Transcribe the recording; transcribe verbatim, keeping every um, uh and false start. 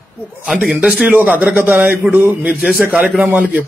అంటే ఇండస్ట్రీలో ఒక అగ్రకథానాయకుడు మీరు చేసే కార్యక్రమాలకి.